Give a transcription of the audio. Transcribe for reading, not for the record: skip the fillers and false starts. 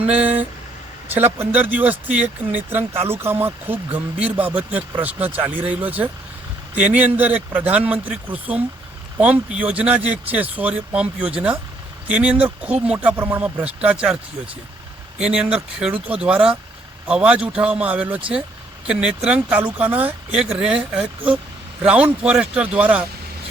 અને છેલ્લા 15 દિવસથી એક નેત્રંગ તાલુકામાં ખૂબ ગંભીર બાબતનો એક પ્રશ્ન ચાલી રહેલો છે. તેની અંદર એક પ્રધાનમંત્રી કુસુમ પંપ યોજના જે એક છે, સૌર પંપ યોજના, તેની અંદર ખૂબ મોટા પ્રમાણમાં ભ્રષ્ટાચાર થયો છે. એની અંદર ખેડૂતો દ્વારા અવાજ ઉઠાવવામાં આવેલો છે કે નેત્રંગ તાલુકાના એક રાઉન્ડ ફોરેસ્ટર દ્વારા.